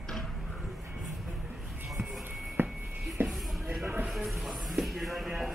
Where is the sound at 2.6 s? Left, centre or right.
Right.